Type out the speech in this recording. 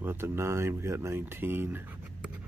About the 9, we got 19.